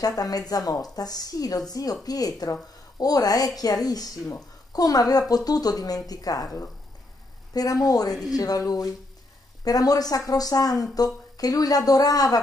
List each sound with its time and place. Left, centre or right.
0.0 s speech: left